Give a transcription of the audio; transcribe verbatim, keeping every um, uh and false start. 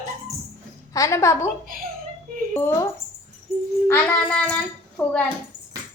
हा ना बाबू? हो, आण आण आण आण, फुगा आण.